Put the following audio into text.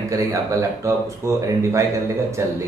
करेंगे आपका लैपटॉप उसको आइडेंटिफाई कर लेगा, चल लेगा।